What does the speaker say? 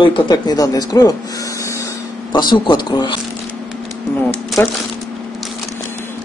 Контактные данные скрою, посылку открою. Ну, вот так.